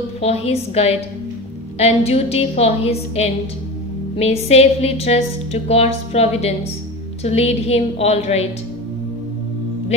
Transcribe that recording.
For his guide and duty for his end, may safely trust to God's providence to lead him all right.